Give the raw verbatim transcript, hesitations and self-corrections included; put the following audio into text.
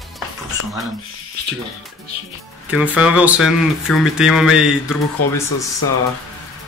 Професионален. Стига. Кинофенове, освен филмите, имаме и друго хоби с а,